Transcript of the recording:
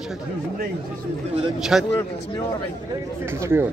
شحال؟ 340. 340.